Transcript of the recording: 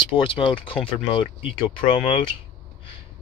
Sports mode, comfort mode, Eco Pro mode.